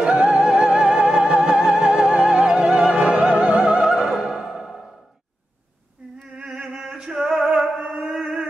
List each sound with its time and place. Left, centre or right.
0.0 s music: centre
3.8 s opera: centre
6.3 s music: centre
8.1 s a sound: centre